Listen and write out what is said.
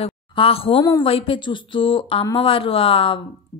ఆ హోమం వైపే చూస్తూ ఆ అమ్మవారు ఆ